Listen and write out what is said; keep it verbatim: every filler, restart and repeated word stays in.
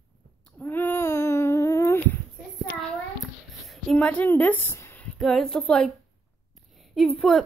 Mm. Is it sour? Imagine this, guys. It's like you put.